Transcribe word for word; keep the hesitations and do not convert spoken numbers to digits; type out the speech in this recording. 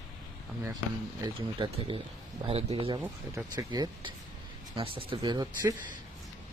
আমি এখন এই জমিটা থেকে বাইরের দিকে যাব। এটা হচ্ছে গেট। আমি আস্তে আস্তে বের হচ্ছি।